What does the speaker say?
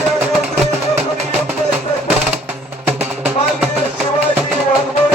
गावचे लोकनियुक्त सरपंच माननीय शिवाजी वाघमोडे.